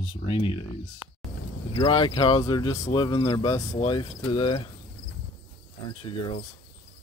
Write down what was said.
Rainy days. The dry cows are just living their best life today. Aren't you, girls?